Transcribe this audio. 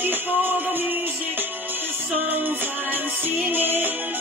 You for the music, the songs I'm singing.